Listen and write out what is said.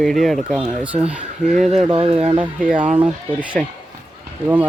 Video എടുക്കാമെന്ന് വെച്ചാൽ ഏത് ഡോഗ് വേണ്ട, ഈ ആണ് പുരുഷൻ ഇവൻ.